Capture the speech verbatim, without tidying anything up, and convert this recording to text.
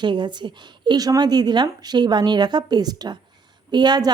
গেছে। এই সময় দিয়ে দিলাম সেই বানিয়ে রাখা পেস্টটা। পেঁয়াজ।